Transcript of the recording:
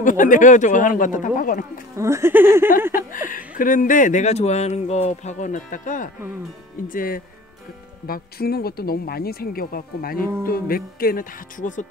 걸로? 내가 좋아하는 것도 다 박아놓고. 그런데 내가 좋아하는 거 박아놨다가 이제 막 죽는 것도 너무 많이 생겨갖고 많이 또 몇 개는 다 죽어서.